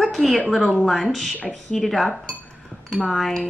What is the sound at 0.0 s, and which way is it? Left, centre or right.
A woman's voice, centre.